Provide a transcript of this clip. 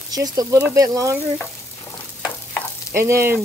Just a little bit longer. And then